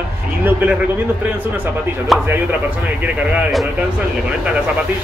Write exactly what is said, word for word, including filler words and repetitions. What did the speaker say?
Y lo que les recomiendo es tráiganse una zapatilla. Entonces, si hay otra persona que quiere cargar y no alcanzan, le conectan la zapatilla.